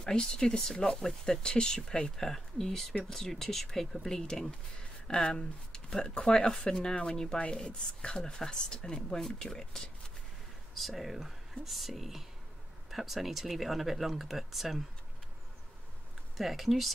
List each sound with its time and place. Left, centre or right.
0.0 s speech: centre
16.3 s speech: centre